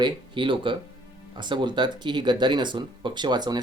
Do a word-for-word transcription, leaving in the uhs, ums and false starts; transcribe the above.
ही लोक असं बोलतात की ही गद्दारी नसून पक्ष वाचवण्यासाठी.